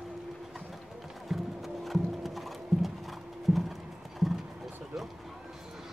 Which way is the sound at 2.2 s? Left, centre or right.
Centre.